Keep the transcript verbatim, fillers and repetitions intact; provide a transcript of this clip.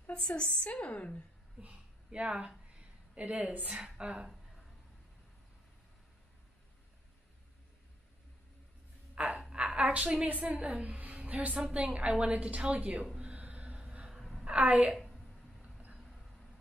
That's so soon. Yeah, it is. Uh, I, I actually, Mason, um, there's something I wanted to tell you. I...